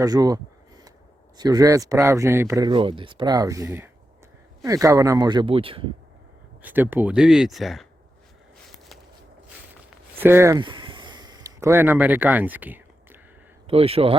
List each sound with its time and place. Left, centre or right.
0.0 s speech: centre
1.4 s speech: centre
6.6 s speech: centre
10.2 s a sound: centre
13.7 s speech: right